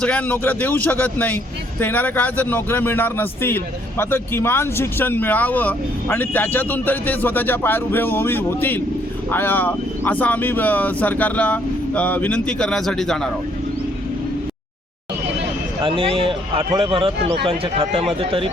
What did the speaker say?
सगळ्यांना नोकऱ्या देऊ शकत नाही, तर येणाऱ्या काळात जर नोकऱ्या मिळणार नसतील, मात्र किमान शिक्षण मिळावं आणि त्याच्यातून तरी ते स्वतःच्या पायावर उभे होतील, असं आम्ही सरकारला विनंती करण्यासाठी जाणार आहोत. आणि आठवड्याभरात लोकांच्या खात्यामध्ये तरी.